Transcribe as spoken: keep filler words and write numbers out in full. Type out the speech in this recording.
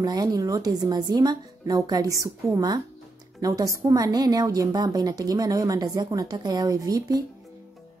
Yani lolote zima zima, na ukalisukuma, na utasukuma nene au jembamba, inategemea na wewe mandazi yako unataka yawe vipi.